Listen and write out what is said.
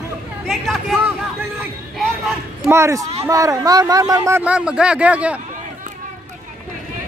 मार मार मार मार मार मार मार, गया गया गया।